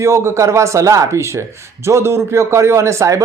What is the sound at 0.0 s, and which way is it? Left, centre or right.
Speech, right.